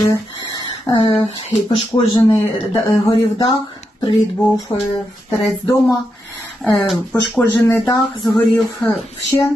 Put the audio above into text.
І пошкоджений горів дах, приліт був в торець дома, пошкоджений дах, згорів вщент.